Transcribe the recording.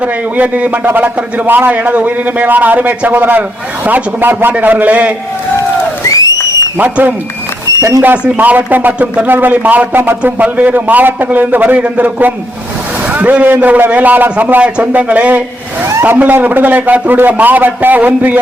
உயர் நீதிமன்ற வழக்கறிஞருமான எனது உயிரினும் மேலான அருமை சகோதரர் ராஜ்குமார் பாண்டியன் அவர்களே, மற்றும் தென்காசி மாவட்டம் மற்றும் திருநெல்வேலி மாவட்டம் மற்றும் பல்வேறு மாவட்டங்களிலிருந்து வருகை தந்திருக்கும் தேவேந்திர குல வேளாளர் சமுதாய சொந்தங்களே, தமிழர் விடுதலை கழகத்தினுடைய மாவட்ட ஒன்றிய